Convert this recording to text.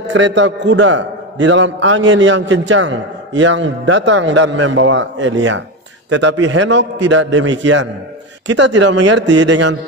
Kereta kuda di dalam angin yang kencang yang datang dan membawa Elia. Tetapi Henokh tidak demikian. Kita tidak mengerti dengan